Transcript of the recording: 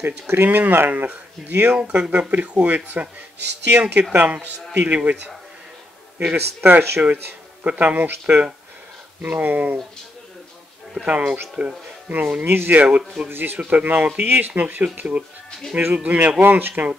Криминальных дел, когда приходится стенки там спиливать или стачивать, потому что, ну, нельзя. Вот здесь вот одна вот есть, но все-таки вот между двумя планочками.